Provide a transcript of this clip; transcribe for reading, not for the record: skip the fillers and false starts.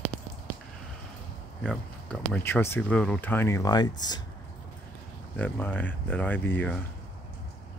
Yep, got my trusty little tiny lights that Ivy.